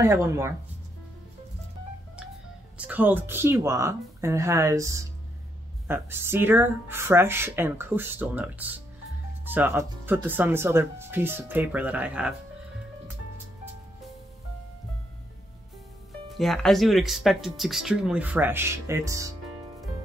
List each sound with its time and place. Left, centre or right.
0.0 s speech: centre
2.8 s speech: centre
16.3 s speech: centre